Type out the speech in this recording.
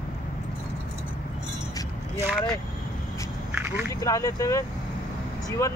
ये हमारे गुरुजी क्लास लेते हुए जीवन।